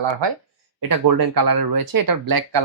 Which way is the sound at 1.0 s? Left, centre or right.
Right.